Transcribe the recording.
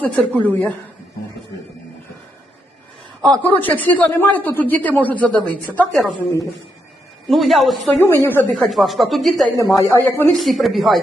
Не циркулює? Тому що света нема зараз. А, коротше, як світла немає, то тут діти можуть задавитися. Так я розумію? Ну, я ось стою, мені вже дихати важко, а тут дітей немає. А як вони всі прибігають.